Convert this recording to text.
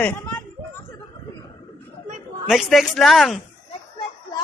Next, next lang.